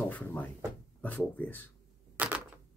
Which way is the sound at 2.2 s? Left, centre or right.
Right.